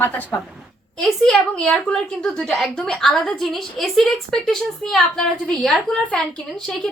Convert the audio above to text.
বাতাস পাবেন। এসি এবং এয়ার কুলার কিন্তু দুটো একদমই আলাদা জিনিস। এসির এক্সপেকটেশনস নিয়ে আপনারা যদি air cooler fan কিনেন, সেই ক্ষেত্রে